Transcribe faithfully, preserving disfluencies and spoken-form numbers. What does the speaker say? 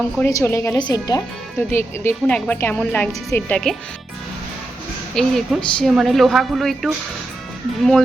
করে চলে গেল সেটটা। তো দেখুন একবার কেমন লাগছে সেটটাকে। এই দেখুন, সে মানে লোহাগুলো একটু মোল।